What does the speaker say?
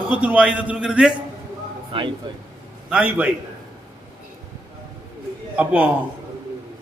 நஃபகத்துன் வாஹிதத்துங்கிறது நாய் பாய். அப்போ.